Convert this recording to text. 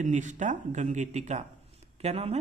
निष्ठा गंगेटिका। क्या नाम है?